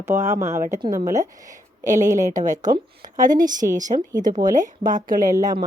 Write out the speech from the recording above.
അപ്പോൾ ആ മാവെടുത്ത് നമ്മൾ ഇലയിലായിട്ട് വെക്കും. അതിന് ശേഷം ഇതുപോലെ ബാക്കിയുള്ള എല്ലാ